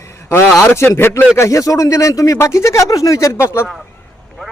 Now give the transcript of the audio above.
आरक्षण भेटलंय का, हे सोडून दिलंय आणि तुम्ही बाकीचे काय प्रश्न विचारित बसलात?